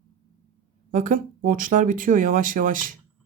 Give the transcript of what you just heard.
Bakın borçlar bitiyor yavaş yavaş.